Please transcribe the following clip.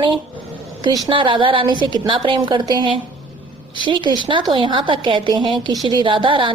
कृष्णा राधा रानी से कितना प्रेम करते हैं। श्री कृष्णा तो यहाँ तक कहते हैं कि श्री राधा रानी।